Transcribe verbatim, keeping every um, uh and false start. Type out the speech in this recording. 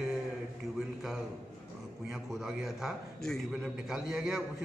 Tubewell का कुआं खोदा गया था, ट्यूबवेल अब निकाल दिया गया। उसी।